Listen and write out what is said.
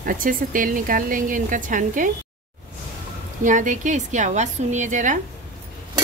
अच्छे से तेल निकाल लेंगे इनका छान के। यहाँ देखिए इसकी आवाज़ सुनिए ज़रा।